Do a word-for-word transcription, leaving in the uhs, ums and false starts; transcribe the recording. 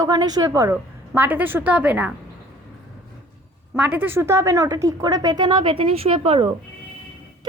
ওখানে শুয়ে পড়ো, মাটিতে শুতে হবে না, মাটিতে শুতে হবে না, ওটা ঠিক করে পেতে নাও, পেতে নিয়ে শুয়ে পড়ো।